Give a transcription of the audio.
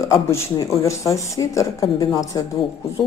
Обычный оверсайз свитер, комбинация двух узоров.